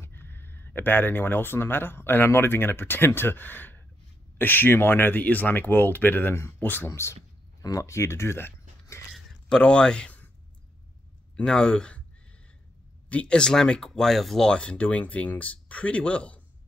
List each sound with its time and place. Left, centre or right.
0.0 s speech: left
6.9 s speech: left
9.6 s speech: centre
11.3 s speech: centre
13.1 s speech: centre